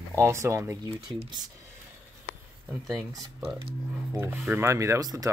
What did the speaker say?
Also on the YouTubes and things, but oof. Remind me, that was the